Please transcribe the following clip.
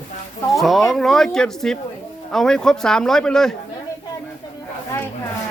270เอาให้ครบ 300 ไปเลย ใช่ค่ะ